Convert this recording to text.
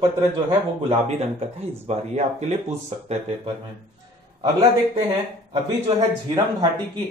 पत्र जो है वो गुलाबी रंग का था इस बार, ये आपके लिए पूछ सकते हैं पेपर में। अगला देखते हैं, अभी जो है झीरम घाटी की